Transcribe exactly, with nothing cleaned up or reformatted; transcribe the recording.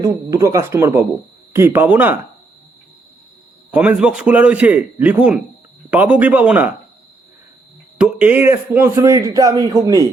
দুটো কাস্টমার পাবো। কি পাবো না? কমেন্টস বক্স খোলা রয়েছে, লিখুন, পাবো কি পাবো না? তো এই রেসপন্সিবিলিটিটা আমি খুব নিই।